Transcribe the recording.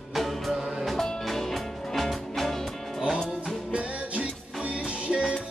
All the magic we share.